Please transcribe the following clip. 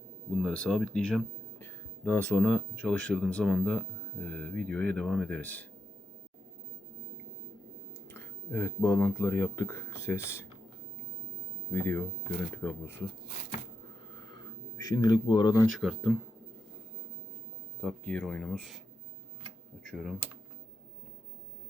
Bunları sabitleyeceğim. Daha sonra çalıştırdığım zaman da videoya devam ederiz. Evet, bağlantıları yaptık. Ses, video, görüntü kablosu. Şimdilik bu aradan çıkarttım. Top Gear oyunumuz. Açıyorum.